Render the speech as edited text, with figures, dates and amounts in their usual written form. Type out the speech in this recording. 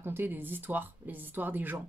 Raconter des histoires, les histoires des gens.